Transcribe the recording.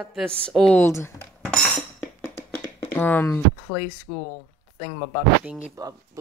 Got this old Playskool thingamabob dingy.